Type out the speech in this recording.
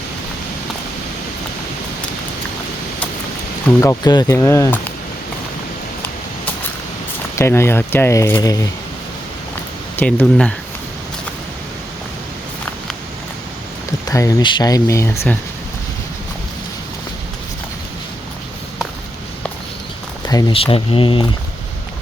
Zoo nkauj kawg thiab. Caij no yog caij ntuj nag. Tuaj thaij nej saib me xwb. Thaij nej saib.